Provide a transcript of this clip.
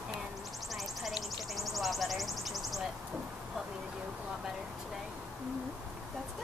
And my putting and chipping was a lot better, which is what helped me to do a lot better today. Mm-hmm. That's good.